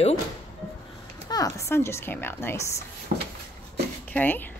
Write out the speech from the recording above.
Ah, the sun just came out. Nice. Okay.